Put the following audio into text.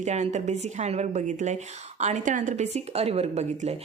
त्यानंतर basic handwork बघितलं आहे आणि त्यानंतर बेसिक आरीवर्क बघितलं आहे.